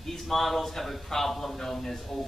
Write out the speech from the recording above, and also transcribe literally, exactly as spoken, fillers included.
These models have a problem known as